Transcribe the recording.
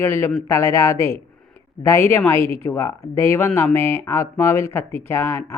കളിലും തളരാതെ ധൈര്യമായിരിക്കുക. ദൈവം നമ്മെ ആത്മാവിൽ കത്തിക്കാൻ.